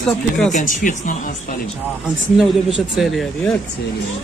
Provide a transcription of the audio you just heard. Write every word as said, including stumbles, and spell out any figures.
L'application. ما كانش فيه خصنا installer. آه، غنتسناو دابا تسالي هذه، ياك؟ تسالي.